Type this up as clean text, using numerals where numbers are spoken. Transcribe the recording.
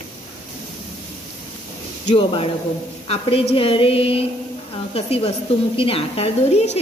જુઓ બાળકો, આપણે જ્યારે કશી વસ્તુ મૂકીને આકાર દોરીએ છીએ.